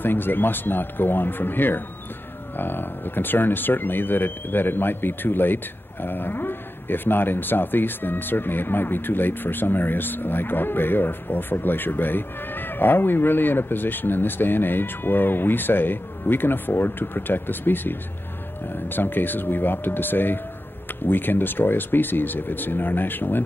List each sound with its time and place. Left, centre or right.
0.0 s speech: left